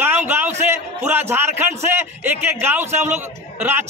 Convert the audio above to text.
गांव गांव से, पूरा झारखंड से, एक एक गांव से हम लोग रांची।